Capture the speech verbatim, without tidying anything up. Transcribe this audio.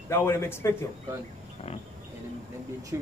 That what them expect you. Con. And them, them been three.